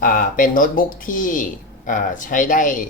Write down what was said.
เป็นโน้ตบุ๊กที่ใช้ได้